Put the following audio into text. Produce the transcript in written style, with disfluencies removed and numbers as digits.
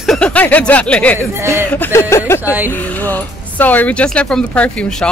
Hiya, darling. Very shiny as well. Sorry, we just left from the perfume shop.